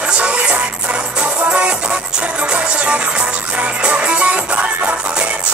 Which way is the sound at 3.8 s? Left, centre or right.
Right.